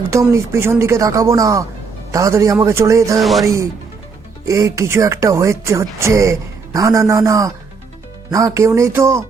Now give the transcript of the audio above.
একদম পিছন দিকে তাকাবো না, তাড়াতাড়ি আমাকে চলে যেতে হবে বাড়ি। এই কিছু একটা হচ্ছে। না না না না না, কেউ নেই তো।